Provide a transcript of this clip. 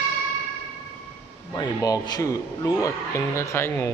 ไม่บอกชื่อ รู้ว่าเป็นคล้ายๆงู